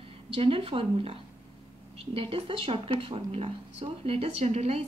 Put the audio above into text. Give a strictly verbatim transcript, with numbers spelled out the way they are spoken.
General formula, that is the shortcut formula. So let us generalize.